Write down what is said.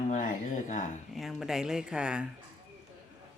บ่ได้เลยค่ะ ย่างบ่ได้เลยค่ะ